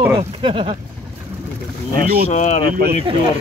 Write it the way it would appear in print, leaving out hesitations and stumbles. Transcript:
И лед, паникер.